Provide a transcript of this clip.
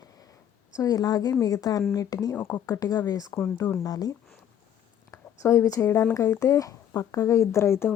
So ఇలాగే మిగతా అన్నిటినీ ఒక్కొక్కటిగా వేసుకుంటూ ఉండాలి. సో ఇవి చేయడానికైతే పక్కగా ఇద్దరైతే.